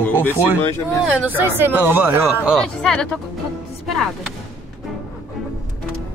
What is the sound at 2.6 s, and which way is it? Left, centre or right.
Speech, centre.